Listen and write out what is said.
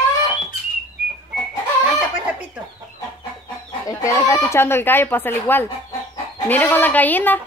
Cante pues, Pepito. Es que él está escuchando el gallo para hacer igual. Mire con la gallina.